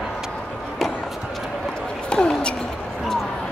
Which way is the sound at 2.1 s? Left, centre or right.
Centre.